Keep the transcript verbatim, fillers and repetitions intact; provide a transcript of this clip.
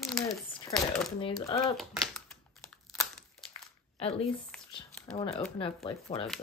Let's try to open these up. At least I want to open up like one of